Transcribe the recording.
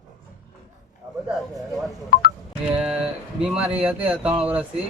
એ બીમારી હતી 3 વર્ષથી.